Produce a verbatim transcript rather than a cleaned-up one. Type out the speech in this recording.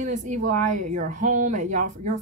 This evil eye at your home, at y'all, your